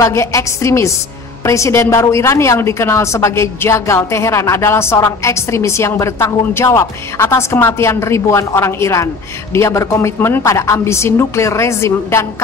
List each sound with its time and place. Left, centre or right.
0.0 s a woman's voice: left